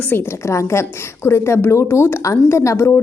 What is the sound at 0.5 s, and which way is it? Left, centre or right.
A woman's voice, left.